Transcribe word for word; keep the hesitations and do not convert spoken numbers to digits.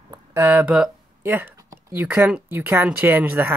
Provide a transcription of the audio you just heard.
Uh, but yeah, you can you can change the